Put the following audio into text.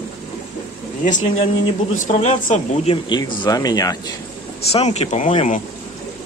Если они не будут справляться, будем их заменять. Самки, по-моему,